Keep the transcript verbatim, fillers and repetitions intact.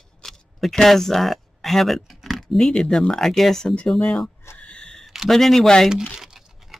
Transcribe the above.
because I haven't needed them, I guess, until now. But anyway,